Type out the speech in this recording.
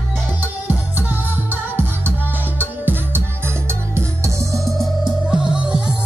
(no speech)